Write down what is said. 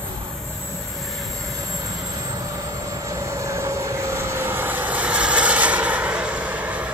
(no speech)